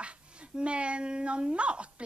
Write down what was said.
Men någon mat blir